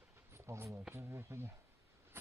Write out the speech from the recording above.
Погода вообще зря сегодня.